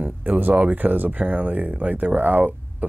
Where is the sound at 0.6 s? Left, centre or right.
Right.